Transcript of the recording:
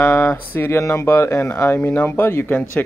Serial number and IMEI number. You can check.